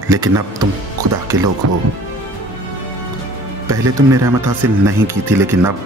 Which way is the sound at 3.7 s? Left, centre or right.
Centre.